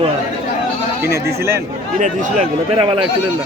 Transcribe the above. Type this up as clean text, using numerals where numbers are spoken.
কিনে দিছিলেন? কিনে দিয়েছিলাম, কোনো পেরাবালা তুলেন না।